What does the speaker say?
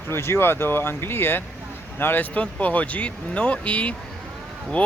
Skludziła do Anglije, no ale stōnd pochodzi. No i